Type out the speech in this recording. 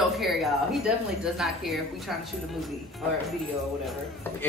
Don't care, y'all. He definitely does not care if we trying to shoot a movie or a video or whatever.